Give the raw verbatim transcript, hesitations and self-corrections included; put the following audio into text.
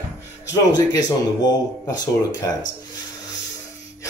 As long as it gets on the wall, that's all that counts.